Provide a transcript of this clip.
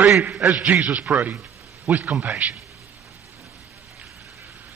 Pray as Jesus prayed, with compassion.